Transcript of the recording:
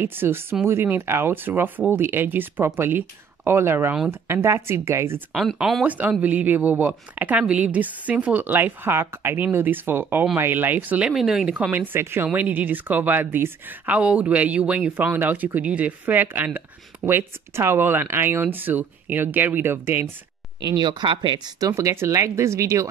To smoothing it out, ruffle the edges properly all around, and that's it, guys. It's almost unbelievable, but I can't believe this simple life hack. I didn't know this for all my life. So let me know in the comment section, when did you discover this? How old were you when you found out you could use a fork and wet towel and iron to, you know, get rid of dents in your carpet? Don't forget to like this video.